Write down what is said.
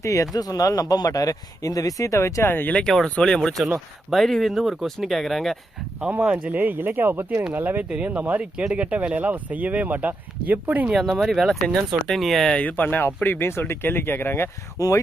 எது சொன்னாலும் நம்ப மாட்டார். இந்த விஷயத்தை வச்சு இலக்கியாவோட சோழியை முடிச்சிடணும். பைரவி வந்து ஒரு கொஸ்டின் கேட்குறாங்க. ஆமாம் அஞ்சலி, இலக்கியாவை பற்றி எனக்கு நல்லாவே தெரியும். இந்த மாதிரி கேடுகெட்ட வேலையெல்லாம் அவள் செய்யவே மாட்டான். எப்படி நீ அந்த மாதிரி வேலை செஞ்சேன்னு சொல்லிட்டு நீ இது பண்ண அப்படி இப்படின்னு சொல்லிட்டு கேள்வி கேட்குறாங்க. உன்